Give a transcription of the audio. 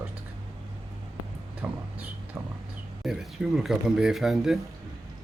Artık. Tamamdır, tamamdır. Evet, yumruk yapın beyefendi.